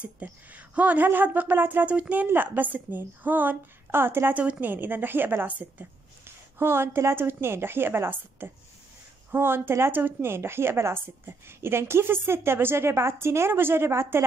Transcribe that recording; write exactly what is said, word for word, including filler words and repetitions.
ستة. هون هل هاد بقبل على ثلاثة واثنين؟ لا، بس اثنين. هون آه ثلاثة واثنين، إذا رح يقبل على ستة. هون ثلاثة واثنين رح يقبل على ستة. هون ثلاثة واثنين رح يقبل على ستة. إذا كيف الستة؟ بجرب على الاثنين وبجرب على الثلاثة.